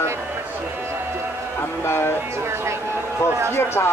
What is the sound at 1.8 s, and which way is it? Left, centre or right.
Speech, left.